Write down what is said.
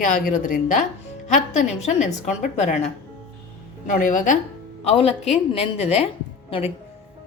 ಆಗಿರೋದ್ರಿಂದ 10 ನಿಮಿಷ ನೆನೆಸ್ಕೊಂಡ್ಬಿಟ್ಟು ಬರೋಣ. ನೋಡಿ, ಇವಾಗ ಅವಲಕ್ಕಿ ನೆಂದಿದೆ ನೋಡಿ.